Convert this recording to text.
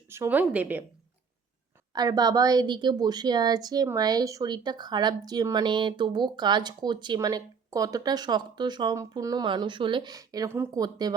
সময় দেবে। আর বাবা এদিকে বসে আছে, মায়ের শরীরটা খারাপ যে মানে তবুও কাজ করছে, মানে কতটা শক্ত সম্পূর্ণ মানুষ হলে এরকম করতে।